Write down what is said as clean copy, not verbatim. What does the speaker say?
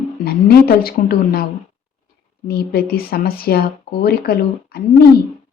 నన్నే తలుచుకుంటూ ఉన్నావు. నీ ప్రతి సమస్య, కోరికలు అన్నీ.